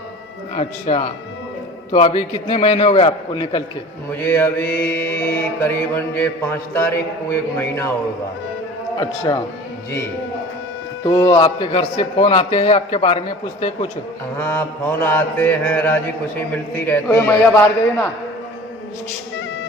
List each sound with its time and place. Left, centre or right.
0.5 s a man's voice: left
4.2 s a man's voice: centre
7.5 s a man's voice: centre
9.0 s a man's voice: centre
11.0 s a man's voice: centre
14.3 s a man's voice: centre